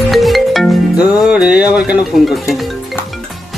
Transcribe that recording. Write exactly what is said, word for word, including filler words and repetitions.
ধুর, এ আবার কেন ফোন করছে?